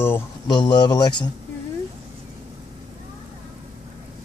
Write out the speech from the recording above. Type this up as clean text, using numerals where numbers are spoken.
Little love, Alexa. Mm-hmm.